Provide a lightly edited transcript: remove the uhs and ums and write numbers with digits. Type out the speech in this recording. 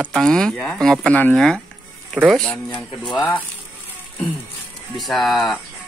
Matang Ya. Pengopenannya. Terus? Dan yang kedua bisa.